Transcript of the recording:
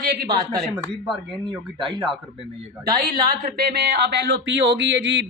की बात करें, मजीद बार्गेन नहीं होगी, 2.5 लाख रुपए में ये गाड़ी। 2.5 लाख रुपए में अब LOP होगी है जी।